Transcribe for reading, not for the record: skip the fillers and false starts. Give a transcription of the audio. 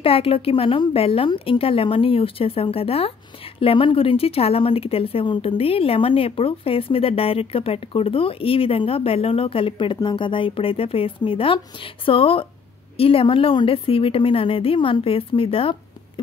ప్యాక్లోకి మనం బెల్లం ఇంకా లెమన్ని యూస్ చేసాం కదా. లెమన్ గురించి చాలామందికి తెలిసే ఉంటుంది. లెమన్ని ఎప్పుడు ఫేస్ మీద డైరెక్ట్గా పెట్టకూడదు. ఈ విధంగా బెల్లంలో కలిపి పెడుతున్నాం కదా ఇప్పుడైతే ఫేస్ మీద. సో ఈ లెమన్లో ఉండే సి విటమిన్ అనేది మన ఫేస్ మీద